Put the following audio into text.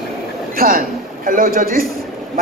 Tan. Hello, judges.